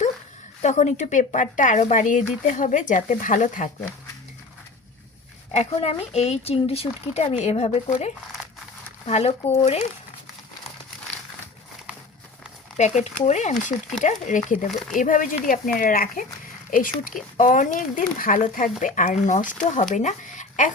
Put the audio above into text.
তখন একটু পেপারটা আরও বাড়িয়ে দিতে হবে যাতে ভালো থাকে। এখন আমি এই চিংড়ি শুটকিটা আমি এভাবে করে ভালো করে প্যাকেট করে আমি শুটকিটা রেখে দেবো। এভাবে যদি আপনারা রাখেন এই শুটকি অনেক দিন ভালো থাকবে আর নষ্ট হবে না।